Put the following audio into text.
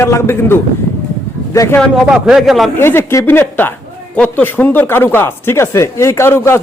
লাগবে কিন্তু। দেখেন আমি অবাক হয়ে গেলাম, এই যে ক্যাবিনেটটা কত সুন্দর কারুকাজ, ঠিক আছে? এই কারুকাজ।